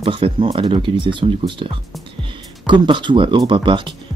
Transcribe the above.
Parfaitement à la localisation du coaster. Comme partout à Europa Park,